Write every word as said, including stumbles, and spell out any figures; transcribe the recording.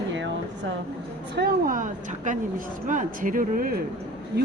그래서 서양화 작가님이시지만 재료를.